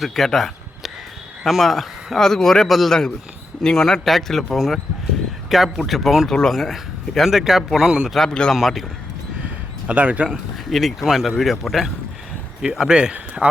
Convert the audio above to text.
கேட்டால் நம்ம அதுக்கு ஒரே பதில் தாங்குது. நீங்கள் வேணால் டேக்ஸியில் போங்க, கேப் பிடிச்சி போங்கன்னு சொல்லுவாங்க. எந்த கேப் போனாலும் அந்த டிராஃபிக்கில் தான் மாட்டிக்கும். அதான் விஷயம். இன்றைக்கி சும்மா இந்த வீடியோ போட்டேன். அப்படியே.